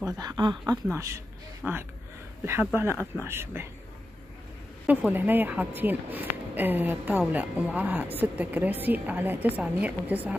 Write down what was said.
واضح. 12 هاك الحبة على 12. به شوفوا لهنايا حاطين طاولة ومعاها 6 كراسي على 909.